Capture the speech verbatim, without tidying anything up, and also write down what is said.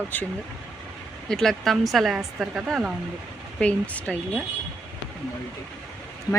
వచ్చింది. ఇట్లా థమ్స్ అలా వేస్తారు కదా, అలా ఉంది paint style. Multi.